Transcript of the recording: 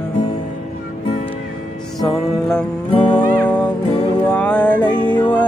Sallallahu alaihi.